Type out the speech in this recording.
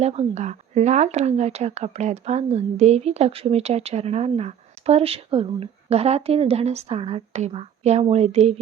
लवंगा लाल रंगाच्या कपड्यात बांधून देवी लक्ष्मीच्या चरणांना स्पर्श करून घरातील धनस्थानात ठेवा. यामुळे देवी